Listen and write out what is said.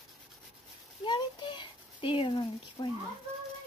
やめてっていうのが聞こえるの。